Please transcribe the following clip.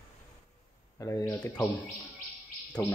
Ở đây cái thùng.